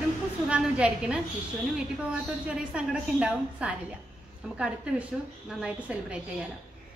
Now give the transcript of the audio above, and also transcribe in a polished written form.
നമുക്ക് സുഖാന്ന് വിചാരിക്കുന്നത്. വിഷുവിന് വീട്ടിൽ പോകാത്തൊരു ചെറിയ സങ്കടമൊക്കെ ഉണ്ടാവും, സാരില്ല. നമുക്ക് അടുത്ത വിഷു നന്നായിട്ട് സെലിബ്രേറ്റ് ചെയ്യാലോ.